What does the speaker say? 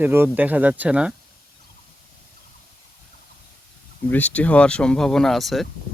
রোদ দেখা যাচ্ছে না, বৃষ্টি হওয়ার সম্ভাবনা আছে।